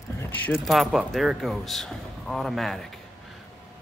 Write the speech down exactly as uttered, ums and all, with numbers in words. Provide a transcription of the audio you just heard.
And it should pop up. There it goes. Automatic.